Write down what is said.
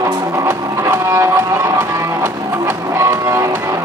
(no speech)